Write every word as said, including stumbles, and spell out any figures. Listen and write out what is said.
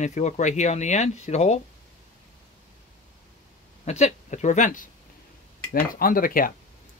If you look right here on the end, see the hole? That's it. That's where it vents. Vents under the cap.